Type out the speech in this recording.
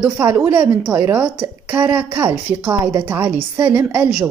الدفعة الأولى من طائرات كاراكال في قاعدة علي السالم الجوية.